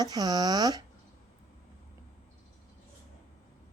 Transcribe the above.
คะ